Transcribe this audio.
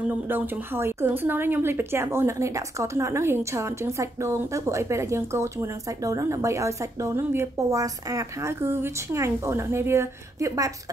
នំដូងចំហុយ។ គ្រឿងស្នូលនេះខ្ញុំភ្លេចបញ្ជាក់បងប្អូនអ្នកនេះដាក់ស្ករត្នោតហ្នឹងរៀងច្រើនជាងសាច់ដូងទៅ ព្រោះអីពេលដែលយើងកូរជាមួយនឹងសាច់ដូងហ្នឹង ដើម្បីឲ្យសាច់ដូងហ្នឹងវាពណ៌ស្អាត ហើយគឺវាឆ្ងាញ់បងប្អូនអ្នកនេះ វាបែបស្អិត។